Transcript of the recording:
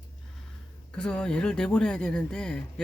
그래서 얘를 내보내야 되는데.